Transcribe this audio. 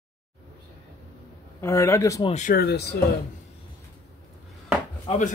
All right, I just want to share this. I was